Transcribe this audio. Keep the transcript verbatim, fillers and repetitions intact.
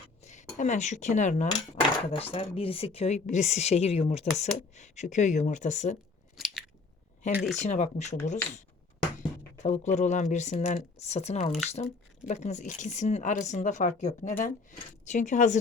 Hemen şu kenarına arkadaşlar, birisi köy, birisi şehir yumurtası. Şu köy yumurtası. Hem de içine bakmış oluruz. Tavukları olan birisinden satın almıştım. Bakınız, ikisinin arasında fark yok. Neden? Çünkü hazır.